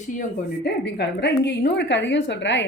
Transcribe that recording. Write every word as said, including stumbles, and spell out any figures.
ரிஷியும் கொண்டுட்டு அப்படின்னு கிளம்புறா. இங்கே இன்னொரு கதையும் சொல்கிறா.